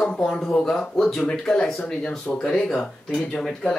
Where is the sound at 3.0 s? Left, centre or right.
Centre.